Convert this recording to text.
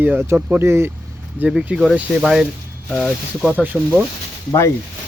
চটপটি যে বিক্রি করে সে ভাইয়ের কিছু কথা শুনবো। ভাই,